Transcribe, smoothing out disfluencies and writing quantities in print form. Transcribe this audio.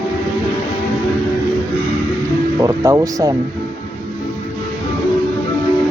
4,000.